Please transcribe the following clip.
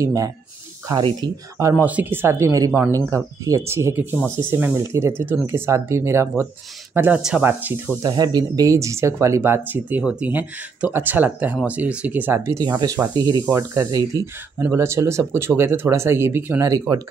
मैं खा रही थी। और मौसी के साथ भी मेरी बॉन्डिंग काफ़ी अच्छी है, क्योंकि मौसी से मैं मिलती रहती हूँ तो उनके साथ भी मेरा बहुत मतलब अच्छा बातचीत होता है, बेझिझक वाली बातचीतें होती हैं, तो अच्छा लगता है मौसी उसी के साथ भी। तो यहाँ पे स्वाति ही रिकॉर्ड कर रही थी, मैंने बोला चलो सब कुछ हो गया तो थोड़ा सा ये भी क्यों ना रिकॉर्ड।